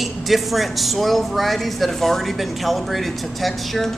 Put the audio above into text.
Different soil varieties that have already been calibrated to texture.